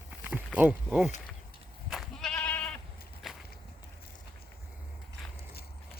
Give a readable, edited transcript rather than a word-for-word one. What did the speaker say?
เอา เอา